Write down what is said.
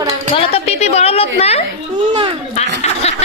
বলো তো, পিপি বড় লোক না? না।